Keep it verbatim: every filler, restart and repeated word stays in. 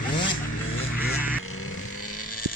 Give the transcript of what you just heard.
(no speech)